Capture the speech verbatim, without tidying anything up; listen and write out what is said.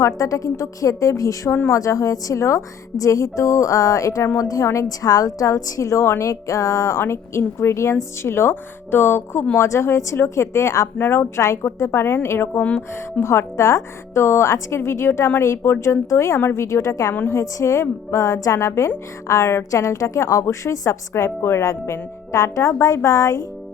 ভর্তাটা কিন্তু খেতে ভীষণ মজা হয়েছিল, যেহেতু এটার মধ্যে অনেক ঝাল টাল ছিল, অনেক অনেক ইনগ্রেডিয়েন্টস ছিল, তো খুব মজা হয়েছিল খেতে। আপনারাও ট্রাই করতে পারেন এরকম ভর্তা। তো আজকের ভিডিওটা আমার এই পর্যন্তই। আমার ভিডিওটা কেমন হয়েছে জানাবেন, আর চ্যানেলটাকে অবশ্যই সাবস্ক্রাইব করে রাখবেন। Tata, bye bye.